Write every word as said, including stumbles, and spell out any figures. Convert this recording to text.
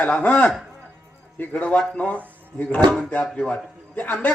हा, इकडं वाट न इकडं म्हणते आपली वाट. ते आंब्या.